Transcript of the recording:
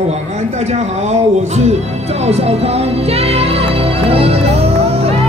晚安，大家好，我是赵少康，加油！加油！